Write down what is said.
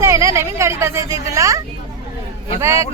आहे ना, नवीन गाडीत बसायचंय तुला? हे बघ.